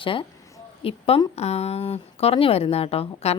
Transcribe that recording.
പക്ഷേ ഇപ്പം കുറഞ്ഞു വരുന്ന കേട്ടോ. കാരണം.